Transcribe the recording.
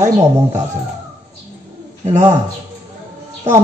Mong mong ta chu la. Hila. Ta.